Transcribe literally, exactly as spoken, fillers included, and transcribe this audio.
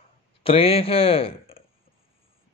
திரேக.